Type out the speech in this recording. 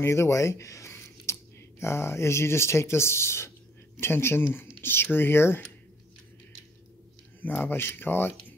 Either way, is you just take this tension screw here, knob I should call it.